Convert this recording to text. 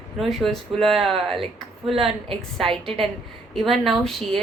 She was full on excited, and even now she